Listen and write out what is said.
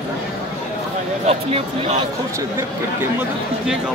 अपनी अपनी आंखों से देख करके मदद कीजिएगा।